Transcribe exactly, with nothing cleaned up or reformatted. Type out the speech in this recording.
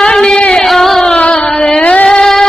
နေအားတယ်။